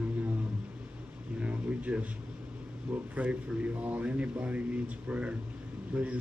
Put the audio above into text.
And, you know, we just will pray for you all. Anybody needs prayer, please.